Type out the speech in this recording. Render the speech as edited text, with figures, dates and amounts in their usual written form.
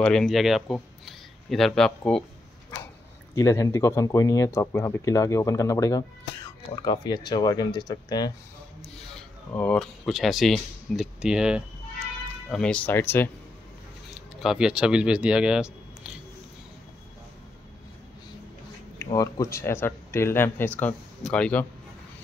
ORVM दिया गया आपको। इधर पे आपको कीलेस एंट्री का ऑप्शन कोई नहीं है, तो आपको यहाँ पे किला आके ओपन करना पड़ेगा। और काफ़ी अच्छा ORVM देख सकते हैं। और कुछ ऐसी दिखती है हमें इस साइड से। काफ़ी अच्छा व्हील बेस दिया गया है। और कुछ ऐसा टेल लैम्प है इसका गाड़ी का।